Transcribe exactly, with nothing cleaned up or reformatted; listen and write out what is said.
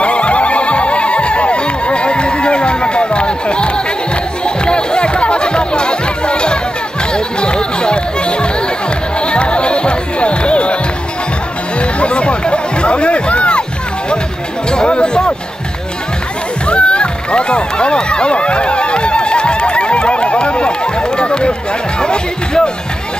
Tamam, tamam, tamam.